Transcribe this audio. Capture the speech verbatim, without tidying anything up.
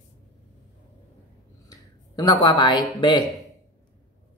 Chúng ta qua bài B.